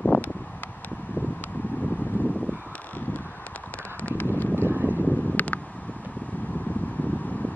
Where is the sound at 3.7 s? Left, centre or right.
Left.